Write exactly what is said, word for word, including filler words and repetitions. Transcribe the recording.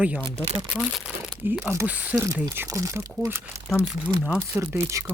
Троянда така, і або з сердечком також, там з двома сердечками.